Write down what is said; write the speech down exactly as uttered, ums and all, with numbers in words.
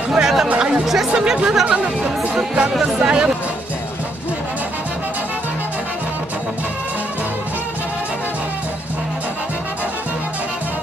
Gledam, a juče sam je gledala na televizor kada zajam.